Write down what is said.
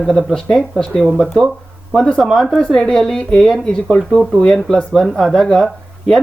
ಅಂಕದ ಪ್ರಶ್ನೆ. ಪ್ರಶ್ನೆ 9: ಒಂದು ಸಮಾಂತರ ಶ್ರೇಣಿಯಲ್ಲಿ an is equal to 2n plus 1 ಆದಾಗ ಎನ್.